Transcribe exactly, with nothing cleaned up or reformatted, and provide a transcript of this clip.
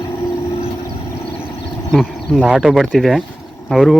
ಹ್ಞೂ, ಒಂದು ಆಟೋ ಬರ್ತಿದೆ ಅವ್ರಿಗೂ.